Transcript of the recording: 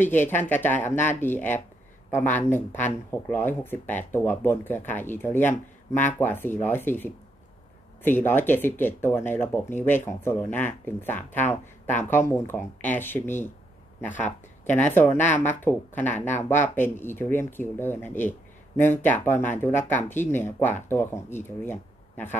พลิเคชันกระจายอำนาจ DApp ประมาณ 1,668 ตัวบนเครือข่าย Ethereum มากกว่า 477 ตัวในระบบนิเวศของ Solana ถึง 3 เท่าตามข้อมูลของ Alchemy นะครับ จากนั้น Solana มักถูกขนานนามว่าเป็น Ethereum Killer นั่นเอง เนื่องจากปริมาณธุรกรรมที่เหนือกว่าตัวของ Ethereum นะครับ